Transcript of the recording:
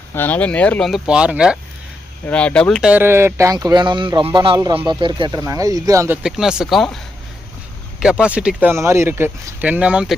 அதனால் நேரில் வந்து பாருங்கள். Double tyre tank வேணும்னு ரொம்ப நாள் ரொம்ப பேர் கேட்டிருந்தாங்க. இது அந்த திக்னஸுக்கும் கெப்பாசிட்டிக்கு தகுந்த மாதிரி இருக்குது. 10 mm.